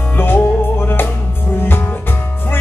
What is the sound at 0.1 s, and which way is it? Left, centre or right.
Music, left.